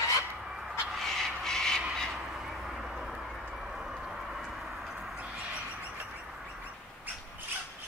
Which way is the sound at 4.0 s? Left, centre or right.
Centre.